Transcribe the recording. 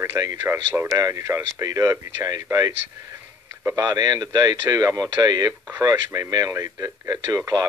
Everything. You try to slow down, you try to speed up, you change baits. But by the end of the day, too, I'm going to tell you, it crushed me mentally at 2 o'clock.